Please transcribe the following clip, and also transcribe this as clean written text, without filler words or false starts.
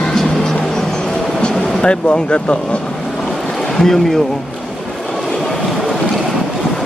Ay, bongga to. Miu Miu.